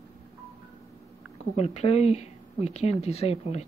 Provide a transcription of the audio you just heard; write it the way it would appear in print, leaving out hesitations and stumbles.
Google Play, we can disable it.